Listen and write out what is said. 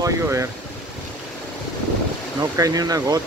Va a llover. No cae ni una gota.